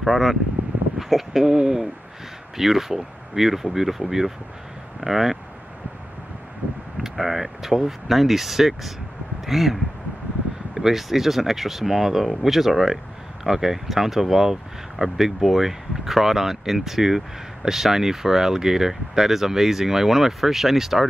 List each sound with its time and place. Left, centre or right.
0.0 s speech: centre
1.5 s speech: centre
2.5 s speech: centre
5.0 s speech: centre
7.0 s speech: centre